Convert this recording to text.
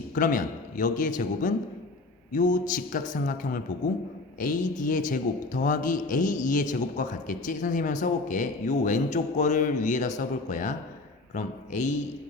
그러면 여기의 제곱은 요 직각삼각형을 보고 AD의 제곱 더하기 AE의 제곱과 같겠지? 선생님이 한번 써볼게. 요 왼쪽 거를 위에다 써볼 거야. 그럼 A.